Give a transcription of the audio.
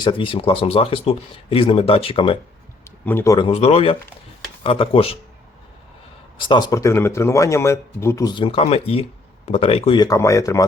58 класом захисту, різними датчиками моніторингу здоров'я, а також 100 спортивними тренуваннями, Bluetooth дзвінками і батарейкою, яка має тримати.